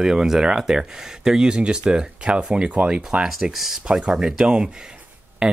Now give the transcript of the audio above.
The other ones that are out there, they're using just the California quality plastics polycarbonate dome. And